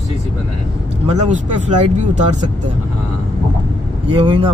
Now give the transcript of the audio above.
उसी से बना है। मतलब उस पर फ्लाइट भी उतार सकते हैं। हाँ। ये हुई ना।